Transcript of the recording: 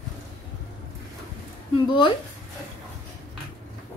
বল।